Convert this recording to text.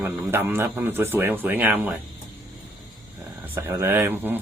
มันดำๆนะครับให้มันสวยๆสวยงามหน่อย ใส่มาเลย